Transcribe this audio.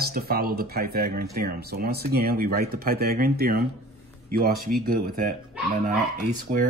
To follow the Pythagorean theorem. So once again, we write the Pythagorean theorem. You all should be good with that by now. A squared.